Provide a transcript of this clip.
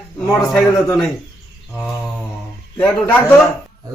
Motor cycle তো নাই। ও। একটু ডাক তো।